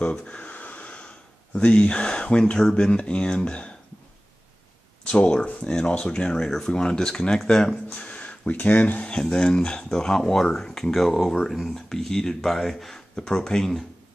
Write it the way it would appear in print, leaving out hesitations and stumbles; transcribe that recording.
Of the wind turbine and solar and also generator. If we want to disconnect that, we can, and then the hot water can go over and be heated by the propane.